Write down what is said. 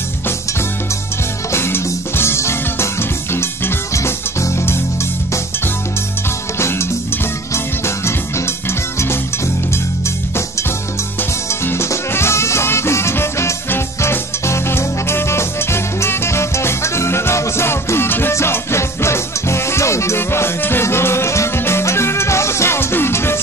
I did another song, it's all can't play. So you're right, say what? I did another song,